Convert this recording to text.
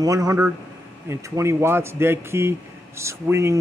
120 watts dead key swinging